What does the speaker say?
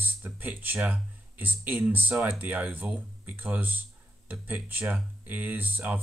The picture is inside the oval because the picture is, I've